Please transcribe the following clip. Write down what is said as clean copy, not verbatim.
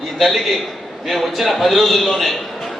ఈ తల్లికి మేము వచ్చిన 10 రోజుల్లోనే.